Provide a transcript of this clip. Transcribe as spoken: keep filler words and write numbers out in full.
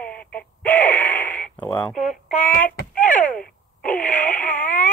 Oh wow. Pikachu.